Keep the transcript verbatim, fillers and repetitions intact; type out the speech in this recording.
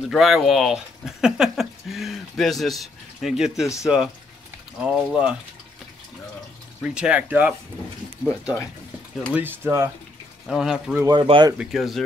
The drywall business and get this uh, all uh, uh, retacked up, but uh, at least uh, I don't have to really worry about it because there.